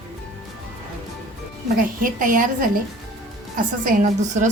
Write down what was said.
बघा, हे तयार झाले. असंच आहे ना दुसरं.